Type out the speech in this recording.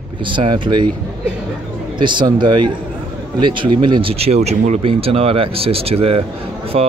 Because sadly, this Sunday, literally millions of children will have been denied access to their